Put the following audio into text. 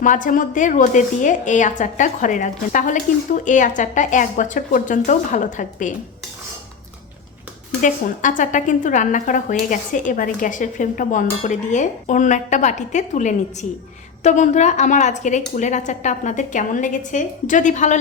মাঝে মধ্যে রোদে দিয়ে এই আচারটা ঘরে রাখবেন, তাহলে কিন্তু এই আচারটা 1 বছর পর্যন্তও ভালো থাকবে। দেখুন আচারটা কিন্তু রান্না করা হয়ে গেছে। এবারে গ্যাসের ফ্লেমটা বন্ধ করে দিয়ে অন্য একটা বাটিতে তুলে নিচ্ছি। তো বন্ধুরা, আমার আজকের এই কুলের আচারটা আপনাদের কেমন লেগেছে? যদি ভালো